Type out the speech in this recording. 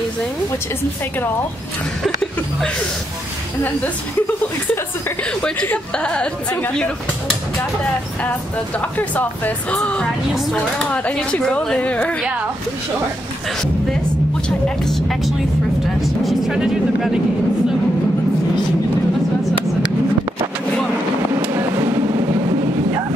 Amazing. Which isn't fake at all. And then this beautiful accessory. Where'd you get that? It's so beautiful. Got that at the doctor's office. It's a brand new store. Oh my god, I need to go there. Yeah, for sure. This, which I actually thrifted. She's trying to do the Renegade, so let's see if she can do it. Whoa.